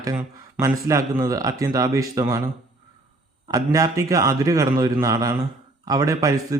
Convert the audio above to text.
മനസ്സിലാക്കുന്നത് അത്യന്താപേക്ഷിതമാണ്. അന്റാർട്ടിക്ക അതിരുകടന്ന ഒരു നാടാണ്. അവിടെ പരിസ്ഥിതി.